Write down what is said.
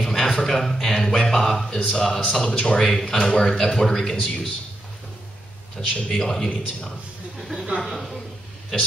From Africa, and wepa is a celebratory kind of word that Puerto Ricans use. That should be all you need to know. There's